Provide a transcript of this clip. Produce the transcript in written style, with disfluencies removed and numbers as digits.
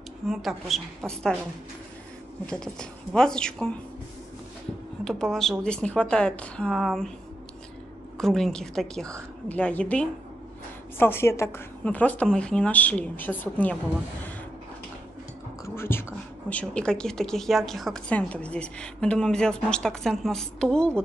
Вот так уже поставил вот эту вазочку. Эту положил. Здесь не хватает кругленьких таких для еды салфеток. Ну, просто мы их не нашли. Сейчас вот не было. Кружечка. В общем, и каких таких ярких акцентов здесь. Мы думаем сделать, может, акцент на стол. Вот.